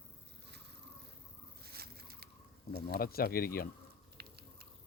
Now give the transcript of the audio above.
കണ്ടോ, നിറച്ചാക്കിയിരിക്കുകയാണ്.